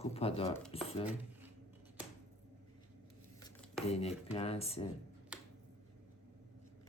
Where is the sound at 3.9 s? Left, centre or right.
Centre.